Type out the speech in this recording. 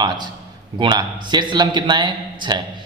5 गुणा शीर्ष लंब कितना है 6।